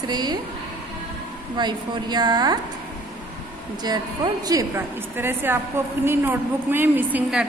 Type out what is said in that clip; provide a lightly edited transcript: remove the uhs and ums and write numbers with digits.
X-ray, Y for yak, Z for zebra. इस तरह से आपको अपनी नोटबुक में मिसिंग लेटर।